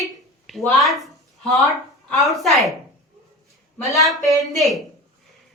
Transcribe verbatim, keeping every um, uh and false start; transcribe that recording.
It was hot outside. मला pen दे.